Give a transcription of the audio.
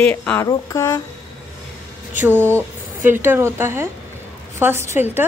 ये आरओ का जो फिल्टर होता है, फर्स्ट फिल्टर।